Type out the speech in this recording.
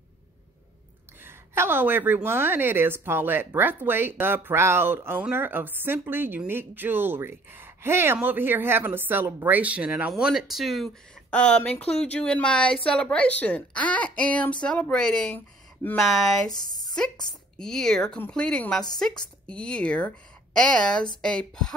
Hello, everyone. It is Paulette Brathwaite, the proud owner of Simply Unique Jewelry. Hey, I'm over here having a celebration, and I wanted to include you in my celebration. I am celebrating my sixth year, completing my sixth year as a